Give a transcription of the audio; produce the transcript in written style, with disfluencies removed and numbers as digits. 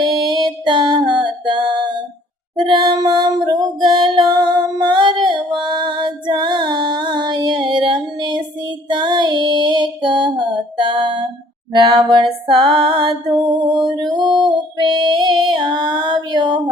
લેતા હતા. રામ મૃગલો મરવા જાય, રામને સીતા એક હતા. રાવણ સાધુ રૂપે આવ્યો.